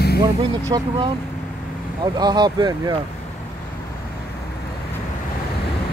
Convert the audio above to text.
You want to bring the truck around? I'll hop in, yeah.